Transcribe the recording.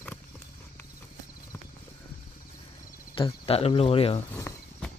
Ta ta đâu luôn rồi.